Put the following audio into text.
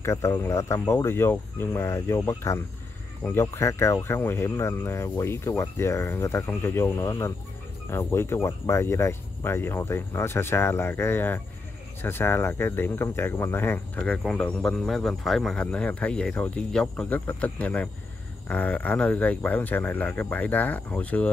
Ca Tường là Tam Bố đi vô, nhưng mà vô bất thành, con dốc khá cao, khá nguy hiểm nên quỷ kế hoạch và người ta không cho vô nữa, nên quỷ kế hoạch bay về đây, bay về Hồ Tiền. Nó xa xa là cái điểm cắm trại của mình đó ha. Thật ra con đường bên mấy bên phải màn hình đó thấy vậy thôi chứ dốc nó rất là tức nha anh em. Ở nơi đây bãi bến xe này là cái bãi đá hồi xưa.